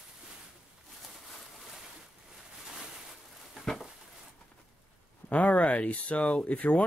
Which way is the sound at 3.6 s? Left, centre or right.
Centre.